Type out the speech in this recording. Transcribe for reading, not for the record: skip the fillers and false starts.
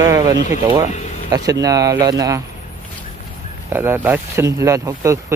Bên cái chủ đã xin lên đã xin lên thổ cư.